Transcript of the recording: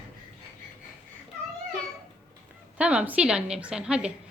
Tamam, sil annem sen hadi.